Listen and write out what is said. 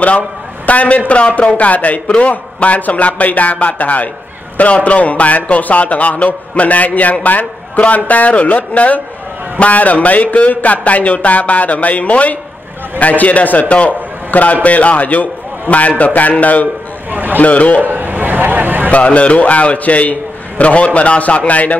រងតែមានត្រត្រង់កើតអី ព្រោះបានសម្លាប់បិតាបាត់ទៅហើយ ត្រត្រង់បានកុសលទាំងអស់នោះមិនអាចញ៉ាំងបាន គ្រាន់តែរលត់នៅបារមី គឺកតញ្ញូតាបារមីមួយ អាជាតសតុក្រោយពេលអស់អាយុបានទៅកាន់នៅនរក បើនរកអវជ័យ រហូតមកដល់សពថ្ងៃហ្នឹង។